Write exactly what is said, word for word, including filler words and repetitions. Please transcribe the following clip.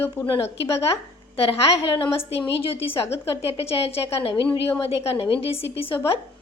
पूर्ण नक्की बघा. तर हाय, हॅलो, नमस्ते, मी ज्योती स्वागत करते आपल्या चॅनलच्या एका नवीन व्हिडिओमध्ये एका नवीन रेसिपीसोबत.